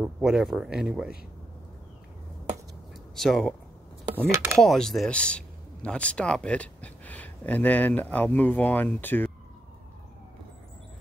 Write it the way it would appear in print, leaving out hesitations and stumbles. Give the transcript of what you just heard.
Whatever, anyway. So let me pause this, not stop it, and then I'll move on to.